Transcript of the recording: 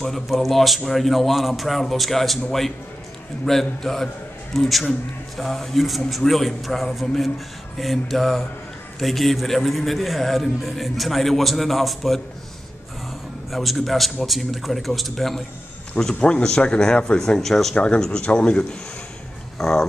But a loss where, you know what, I'm proud of those guys in the white and red, blue trim uniforms. Really, I'm proud of them, and they gave it everything that they had, and tonight it wasn't enough, but that was a good basketball team, and the credit goes to Bentley. There was a point in the second half, I think Chaz Scoggins was telling me that